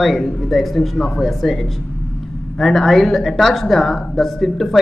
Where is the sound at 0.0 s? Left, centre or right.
Centre.